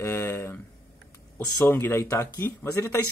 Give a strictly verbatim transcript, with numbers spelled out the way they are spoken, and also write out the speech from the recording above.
É, o Song daí tá aqui, mas ele tá.